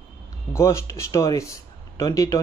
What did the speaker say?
Ghost Stories 2020.